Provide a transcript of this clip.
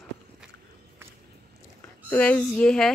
तो गाइस ये है।